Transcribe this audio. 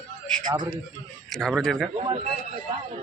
घाबरत आहेत का?